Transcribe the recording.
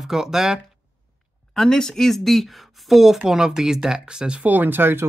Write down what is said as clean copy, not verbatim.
I've got there. And this is the fourth one of these decks. There's four in total.